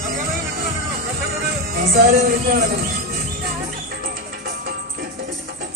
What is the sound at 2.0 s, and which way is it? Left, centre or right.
Speech, right.